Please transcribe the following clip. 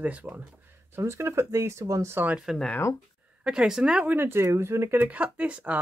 This one. So I'm just going to put these to one side for now. Okay, so now what we're going to do is we're going to cut this up.